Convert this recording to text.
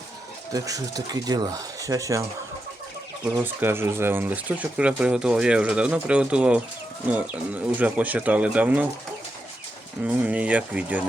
Так що такі діла. Зараз я вам розкажу за он листочок, вже приготував. Я його вже давно приготував. Ну, вже посчитали давно. Ну, ніяк відео.